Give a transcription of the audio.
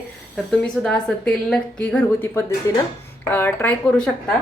तर तुम्ही सुद्धा असं तेल नक्की घरगुती पद्धतीनं ट्राय करू शकता.